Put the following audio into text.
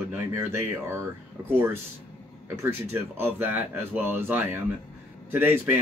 Nightmare. They are, of course, appreciative of that as well as I am. Today's band